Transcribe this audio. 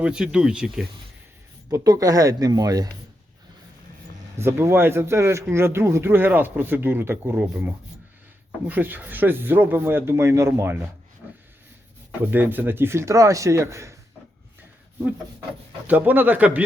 Оці дуйчики. Потока геть немає. Забивається, це ж вже другий раз процедуру таку робимо. Ну, щось зробимо, я думаю, нормально. Подивимося на ті фільтра ще як. Ну, або треба кабіну.